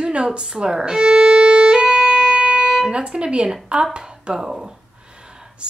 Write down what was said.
Two-note slur. And that's going to be an up bow.